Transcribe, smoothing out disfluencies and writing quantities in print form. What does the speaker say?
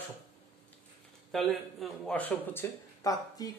তাহলে ওয়ার্কশপ হচ্ছে তাত্ত্বিক।